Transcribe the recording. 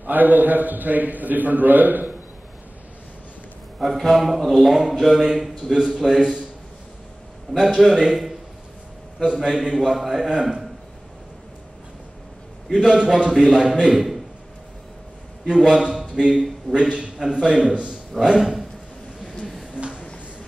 I will have to take a different road. I've come on a long journey to this place, and that journey has made me what I am. You don't want to be like me. You want to be rich and famous, right?